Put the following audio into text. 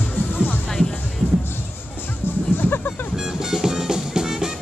Como tailandés.